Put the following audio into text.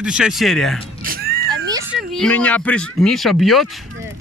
Следующая серия. А Миша бьет. Миша бьет? Да.